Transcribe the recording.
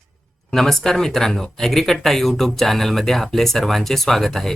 नमस्कार मित्रांनो, ॲग्रिकट्टा यूट्यूब चॅनलमध्ये आपले सर्वांचे स्वागत आहे.